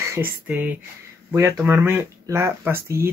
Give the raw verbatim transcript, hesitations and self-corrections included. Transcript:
Este, voy a tomarme la pastillita.